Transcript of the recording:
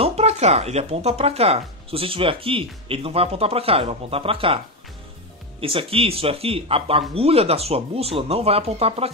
Não para cá, ele aponta para cá. Se você estiver aqui, ele não vai apontar para cá, ele vai apontar para cá. Esse aqui, isso aqui, a agulha da sua bússola não vai apontar para